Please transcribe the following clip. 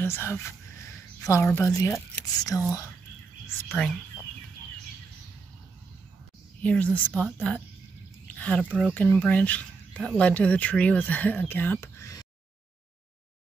Does have flower buds yet. It's still spring. Here's a spot that had a broken branch that led to the tree with a gap.